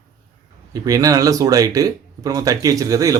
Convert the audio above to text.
இப்போ எண்ணெய் நல்லா சூடாகிட்டு இப்போ நம்ம தட்டி வச்சுருக்கிறத இதில்.